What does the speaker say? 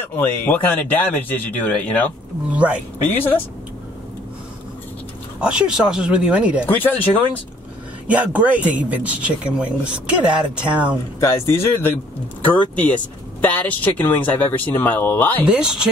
What kind of damage did you do to it, you know? Right. Are you using this? I'll share sauces with you any day. Can we try the chicken wings? Yeah, great. David's chicken wings. Get out of town. Guys, these are the girthiest, fattest chicken wings I've ever seen in my life. This